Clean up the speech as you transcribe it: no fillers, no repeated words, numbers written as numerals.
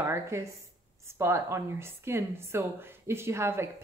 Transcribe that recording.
Darkest spot on your skin. So if you have like